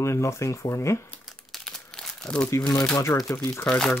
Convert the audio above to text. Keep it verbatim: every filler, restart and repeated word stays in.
Doing nothing for me. I don't even know if majority of these cards are.